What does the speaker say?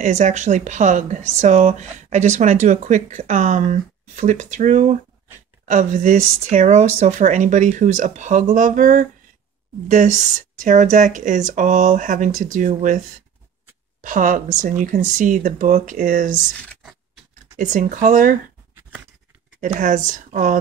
Is actually Pug. So I just want to do a quick flip through of this tarot. So for anybody who's a pug lover, this tarot deck is all having to do with pugs. And you can see the book is, it's in color. It has all